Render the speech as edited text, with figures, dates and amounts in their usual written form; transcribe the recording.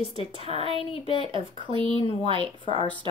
Just a tiny bit of clean white for our star.